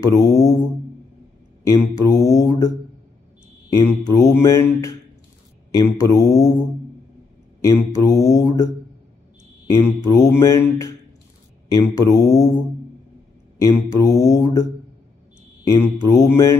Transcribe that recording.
Improve, improved, improvement, improve, improved, improvement, improve, improved, improvement.